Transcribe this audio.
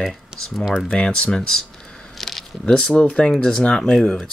Some more advancements. This little thing does not move.